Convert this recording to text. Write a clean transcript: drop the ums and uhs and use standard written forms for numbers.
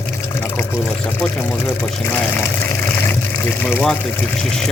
Накопилося. Потім вже починаємо відмивати, підчищати.